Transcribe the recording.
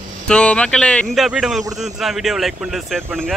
So மக்களே, இந்த update உங்களுக்கு பிடிச்சிருந்துச்சுன்னா வீடியோ லைக் பண்ணிட்டு ஷேர் பண்ணுங்க.